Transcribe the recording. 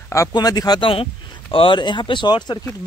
आपको मैं दिखाता हूँ। और यहाँ पे शॉर्ट सर्किट।